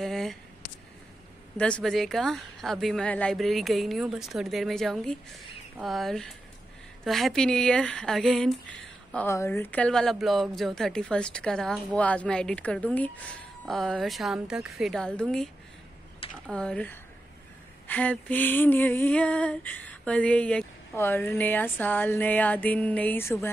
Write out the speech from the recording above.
10 बजे का। अभी मैं लाइब्रेरी गई नहीं हूँ, बस थोड़ी देर में जाऊँगी। और तो happy new year again. और कल वाला ब्लॉग जो 31 का था वो आज मैं एडिट कर दूँगी और शाम तक फिर डाल दूँगी। और happy new year, बस यही है। और नया साल, नया दिन, नई सुबह।